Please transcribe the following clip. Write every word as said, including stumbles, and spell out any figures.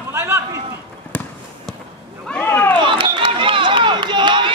L-ai luat, Cristi!